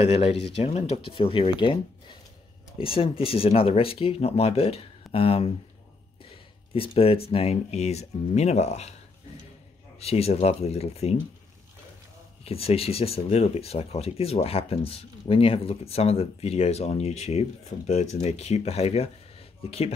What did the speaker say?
Hello there, ladies and gentlemen, Dr. Phil here again. Listen, this is another rescue, not my bird. This bird's name is Miniver. She's a lovely little thing. You can see she's just a little bit psychotic. This is what happens when you have a look at some of the videos on YouTube for birds and their cute behavior. The cute